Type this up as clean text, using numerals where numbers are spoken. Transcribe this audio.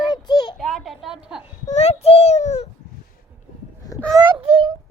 Tata Tata.